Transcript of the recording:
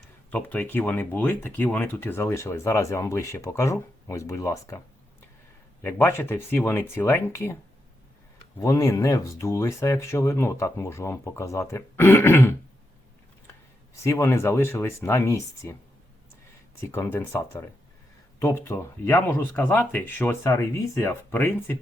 Тобто, які вони були, такі вони тут і залишились. Зараз я вам ближче покажу. Ось, будь ласка. Як бачите, всі вони ціленькі, вони не вздулися, якщо ви, ну, так можу вам показати. Всі вони залишились на місці, ці конденсатори. Тобто, я можу сказати, що ця ревізія, в принципі,